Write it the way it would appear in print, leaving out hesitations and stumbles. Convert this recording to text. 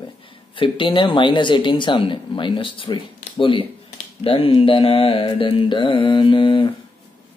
15 है, -18 सामने, -3। बोलिए, done done done done.